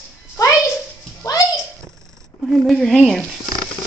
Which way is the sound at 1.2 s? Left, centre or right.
Left.